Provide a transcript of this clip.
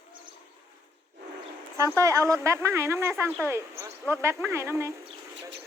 ช่างเต้ยเอารถแบตมาให้น้ำแน่ช่างเต้ยรถแบตมาให้น้ำแน่